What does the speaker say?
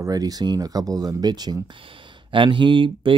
Already seen a couple of them bitching. And he